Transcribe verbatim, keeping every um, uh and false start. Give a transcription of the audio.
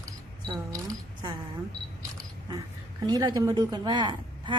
สองสาม อ่ะคราวนี้เราจะมาดูกันว่าผ้า